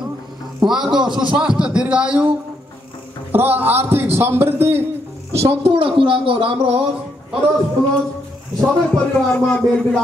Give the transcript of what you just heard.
उहाँको सुस्वास्थ्य, दीर्घायु र आर्थिक समृद्धि सम्पूर्ण कुराको राम्रो होस्, फलोस् फुलोस्, सबै परिवारमा मेलमिलाप।